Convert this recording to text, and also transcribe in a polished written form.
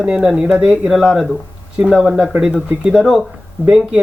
ನೀಡದೇ ಇರಲಾರದು. ಚಿನ್ನವನ್ನು ಕಡಿದು ತಿಕ್ಕಿದರೂ ಬೆಂಕಿ.